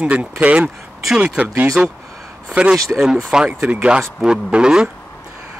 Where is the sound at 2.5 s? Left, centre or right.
Centre.